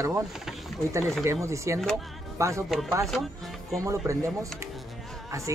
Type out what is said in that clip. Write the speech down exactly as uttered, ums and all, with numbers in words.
Carbón. Ahorita les iremos diciendo paso por paso cómo lo prendemos. Así.